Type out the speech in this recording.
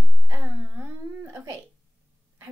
Okay. I